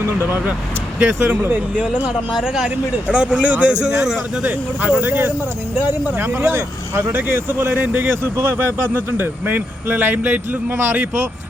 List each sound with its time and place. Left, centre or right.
0.9 s speech: right
2.3 s speech: centre
4.8 s speech: right